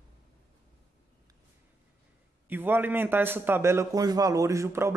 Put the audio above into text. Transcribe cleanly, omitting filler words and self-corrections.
E vou alimentar essa tabela com os valores do problema.